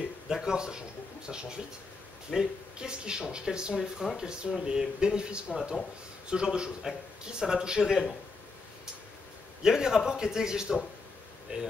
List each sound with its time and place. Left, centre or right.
0.3 s speech: centre
9.6 s speech: centre